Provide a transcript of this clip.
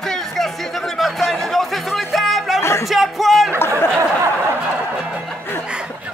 Jusqu'à 6 h du matin et de danser sur les tables à moitié à poil.